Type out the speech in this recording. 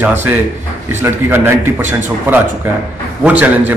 जहाँ से इस लड़की का 90% से ऊपर आ चुका है, वो चैलेंज है।